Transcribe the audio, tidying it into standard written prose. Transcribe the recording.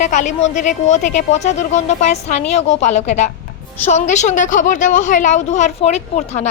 কালী মন্দিরে কুয়ো থেকে পচা দুর্গন্ধ পায় স্থানীয় গোপালকেরা। সঙ্গে সঙ্গে খবর দেওয়া হয় লাউদোহার ফরিদপুর থানা।